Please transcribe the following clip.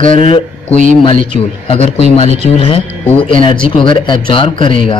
अगर कोई मॉलिक्यूल है वो एनर्जी को अगर एब्जॉर्ब करेगा।